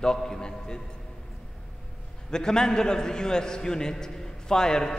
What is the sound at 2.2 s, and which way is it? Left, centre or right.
A man's voice, centre.